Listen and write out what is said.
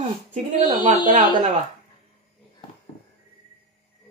Sige na lang, man. Tanaw, tanawa.